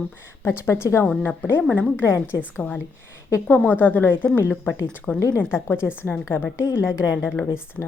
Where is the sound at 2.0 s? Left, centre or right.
Left.